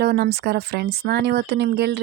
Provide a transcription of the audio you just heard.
Hello ನಮಸ್ಕಾರ friends, ನಾನಿವತ್ತು ನಿಮ್ಗೆಲ್ರಿಗೂ.